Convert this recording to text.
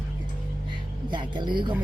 อยากจะลื้อก็ไม่